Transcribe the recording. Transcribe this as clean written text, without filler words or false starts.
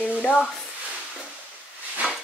Peeled off.